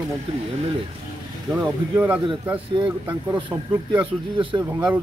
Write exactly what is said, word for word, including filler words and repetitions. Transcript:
ମନ୍ତ୍ରୀ, M L A, ଜଣେ ଅଭିଜ୍ଞ ରାଜନେତା, ସିଏ ତାଙ୍କର ସମ୍ପୃକ୍ତି ଆସୁଛି ଯେ ସେ ଭଙ୍ଗାରୁଜା।